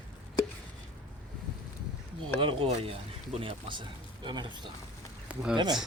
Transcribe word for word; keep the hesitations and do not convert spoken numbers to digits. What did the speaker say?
Bu kadar kolay yani bunu yapması. Ömer Usta. Evet. Değil mi?